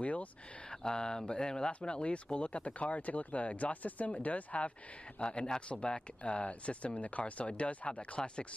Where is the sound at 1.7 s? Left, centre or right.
Left.